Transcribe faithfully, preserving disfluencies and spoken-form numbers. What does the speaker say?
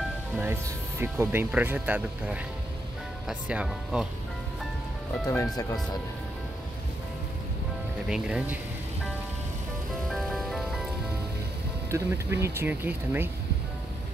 Mas ficou bem projetado pra passear, ó. Ó, olha o tamanho dessa calçada. Ela é bem grande. E tudo muito bonitinho aqui também.